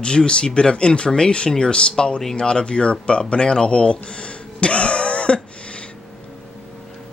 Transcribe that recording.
Juicy bit of information you're spouting out of your banana hole.